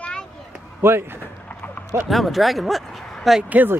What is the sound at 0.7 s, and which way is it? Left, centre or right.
Speech, right.